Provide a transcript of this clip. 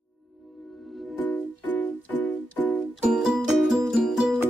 (no speech)